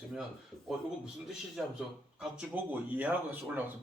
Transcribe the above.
있으면 이거 무슨 뜻이지 하면서 각주 보고 이해하고 다시 올라가서.